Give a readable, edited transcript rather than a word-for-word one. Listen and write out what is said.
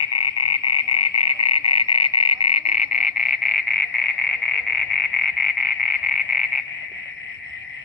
(no speech)